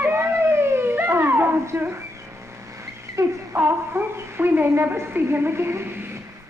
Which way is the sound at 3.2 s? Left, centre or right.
Right.